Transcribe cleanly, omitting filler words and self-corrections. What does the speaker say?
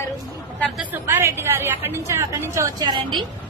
తర్వాత సుబ్బారెడ్డి గారు ఎక్కడి నుంచో వచ్చారండి.